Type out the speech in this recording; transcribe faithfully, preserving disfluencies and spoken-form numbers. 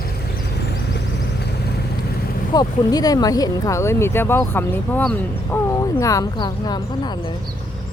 ขอบคุณที่ได้มาเห็นค่ะ เอ้ยมีแต่เบ้าคำนี้เพราะว่ามันโอ้ยงามค่ะ งามขนาดเลย